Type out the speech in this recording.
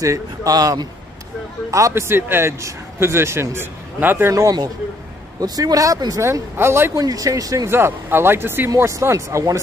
Opposite edge positions, not their normal. Let's see what happens, man. I like when you change things up. I like to see more stunts. I want to